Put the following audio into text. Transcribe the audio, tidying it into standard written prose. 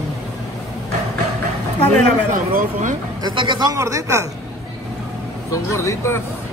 Muy sabroso, ¿eh? ¿Estas que son gorditas? Son gorditas.